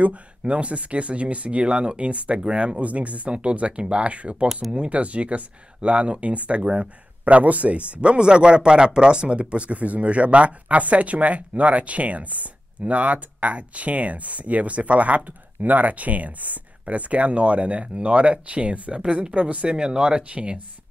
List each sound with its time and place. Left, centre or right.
0.0 s speech: right
4.5 s speech: centre
4.7 s speech: right